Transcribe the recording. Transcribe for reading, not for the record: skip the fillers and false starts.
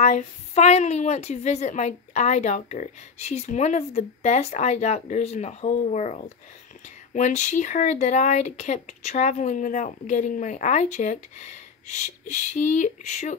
I finally went to visit my eye doctor. She's one of the best eye doctors in the whole world. When she heard that I'd kept traveling without getting my eye checked, she shook.